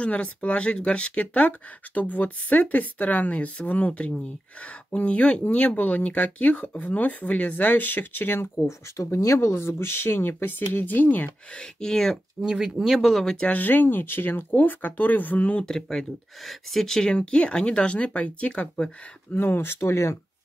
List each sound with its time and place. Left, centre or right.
0.0 s speech: left
9.1 s speech: left
11.2 s speech: left
12.6 s speech: centre
13.1 s speech: centre
13.5 s speech: left
15.6 s speech: centre
17.1 s speech: left
19.3 s speech: left